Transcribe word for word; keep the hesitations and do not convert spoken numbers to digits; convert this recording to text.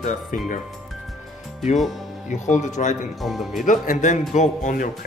The finger. You, you hold it right in on the middle and then go on your